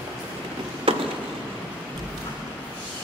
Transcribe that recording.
(no speech)